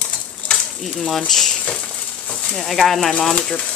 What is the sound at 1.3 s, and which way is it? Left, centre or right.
Speech, centre.